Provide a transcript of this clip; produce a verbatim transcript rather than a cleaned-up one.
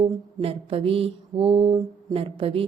நற்பவி, ஓம் நற்பவி.